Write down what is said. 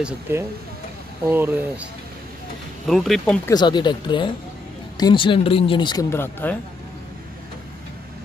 ले सकते हैं। और रोटरी पंप के साथ ये ट्रैक्टर है, 3 सिलेंडर इंजन इसके अंदर आता है।